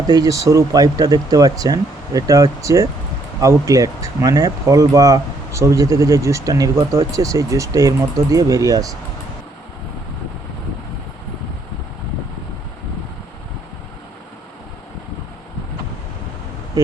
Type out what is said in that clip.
এই যে সরু পাইপটা দেখতে পাচ্ছেন, এটা হচ্ছে আউটলেট, মানে ফল বা সবজি থেকে যে জুসটা নির্গত হচ্ছে সেই জুসটা এর মধ্য দিয়ে বেরিয়ে আসে।